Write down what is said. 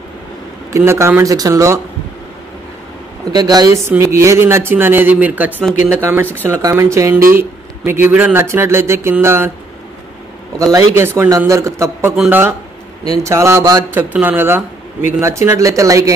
కింద కామెంట్ సెక్షన్లో. Okay guys, మీకు ఏది నచ్చింది అనేది మీరు ఖచ్చితంగా కింద కామెంట్ సెక్షన్లో కామెంట్ చేయండి. మీకు ఈ వీడియో నచ్చినట్లయితే కింద ఒక లైక్ వేసుకోండి అందరికి తప్పకుండా. నేను చాలా బాగా చెప్తున్నాను కదా, మీకు నచ్చినట్లయితే లైక్.